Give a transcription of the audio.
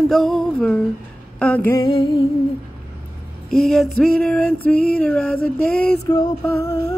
Over again. It gets sweeter and sweeter as the days grow by.